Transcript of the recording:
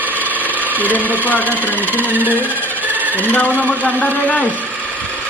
ഇതെന്തൊക്കെ ആക്കാൻ ശ്രമിക്കുന്നുണ്ട്. എന്താവും നമുക്ക് കണ്ടറിയാം ഗൈസ്.